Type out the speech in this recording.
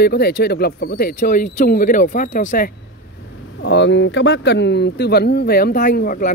Có thể chơi độc lập và có thể chơi chung với cái đầu phát theo xe. Các bác cần tư vấn về âm thanh hoặc là.